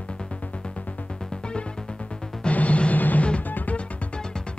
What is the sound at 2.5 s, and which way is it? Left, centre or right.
Music, left.